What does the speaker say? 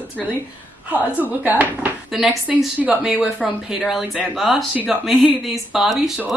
It's really hard to look at. The next things she got me were from Peter Alexander. She got me these Barbie shorts.